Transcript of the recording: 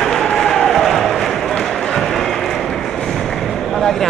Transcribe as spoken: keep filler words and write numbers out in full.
Alla grande.